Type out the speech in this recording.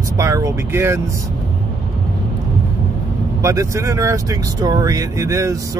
Spiral begins. But it's an interesting story. It is